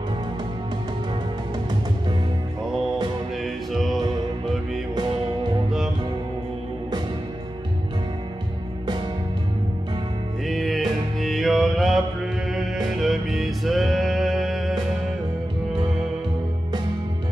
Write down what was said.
Quand les hommes vivront d'amour, il n'y aura plus de misère.